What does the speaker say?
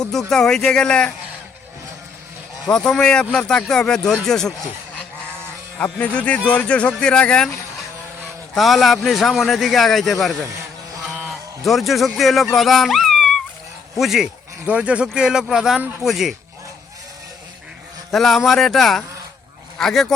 উদ্যোক্তা হইতে গেলে প্রথমেই আপনার থাকতে হবে ধৈর্য শক্তি। আপনি যদি ধৈর্য শক্তি রাখেন তাহলে আপনি সামনের দিকে আগাইতে পারবেন। ধৈর্য শক্তি হলো প্রধান পুঁজি, ধৈর্য শক্তি হলো প্রধান পুঁজি। তাহলে আমার এটা আগে।